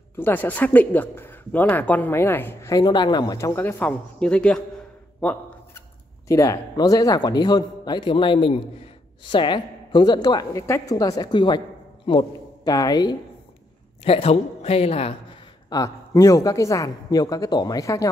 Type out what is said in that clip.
Chúng ta sẽ xác định được nó là con máy này hay nó đang nằm ở trong các cái phòng như thế kia, đúng không? Thì để nó dễ dàng quản lý hơn. Đấy, thì hôm nay mình sẽ hướng dẫn các bạn cái cách chúng ta sẽ quy hoạch một cái hệ thống hay là nhiều các cái dàn, nhiều các cái tổ máy khác nhau.